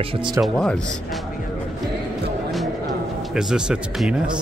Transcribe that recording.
Wish it still was. Is this its penis?